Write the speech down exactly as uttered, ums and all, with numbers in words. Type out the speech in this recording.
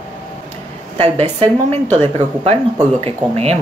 Tal vez sea el momento de preocuparnos por lo que comemos.